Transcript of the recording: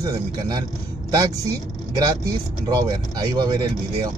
De mi canal, Taxi Gratis Rober. Ahí va a ver el video.